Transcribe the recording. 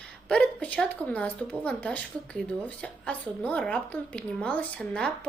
Перед початком наступу вантаж викидувався, а судно раптом піднімалося на